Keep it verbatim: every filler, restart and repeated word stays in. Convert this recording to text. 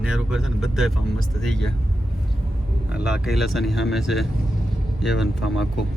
નેર ઉપર છે ને બધા ફાર્મ મસ્ત થઈ ગયા. લા કૈલાસાની સામે છે એવન ફાર્મ આખું.